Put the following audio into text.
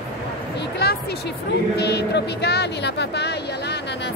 I classici frutti tropicali, la papaya, l'ananas.